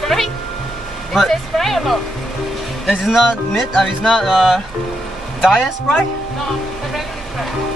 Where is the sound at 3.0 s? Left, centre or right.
Centre.